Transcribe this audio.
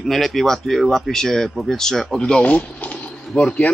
Najlepiej łapie się powietrze od dołu workiem.